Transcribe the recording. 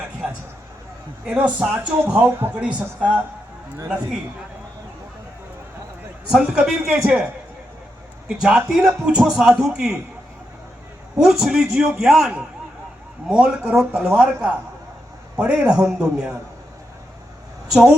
નાખ્યા છે, એનો સાચો ભાવ પકડી શકતા નથી. સંત કબીર કહે છે કે જાતિ ન પૂછો સાધુ કી, પૂછ લીજીયો જ્ઞાન, મોલ કરો તલવાર કા, પડે રહન દો મ્યાન. 14.